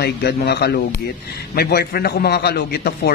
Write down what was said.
My God, mga kalugit. May boyfriend ako, mga kalugit, na 4